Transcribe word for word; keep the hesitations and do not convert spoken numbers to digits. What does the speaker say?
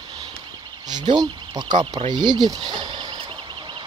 Ждем, пока проедет.